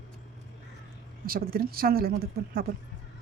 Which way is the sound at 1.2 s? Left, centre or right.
Right.